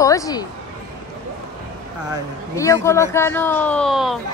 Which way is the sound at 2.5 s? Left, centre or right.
Centre.